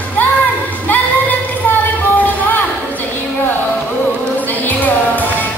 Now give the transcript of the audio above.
நான் நல்லதுக்கு சாவி போடுவான். Who's a hero? Who's a hero?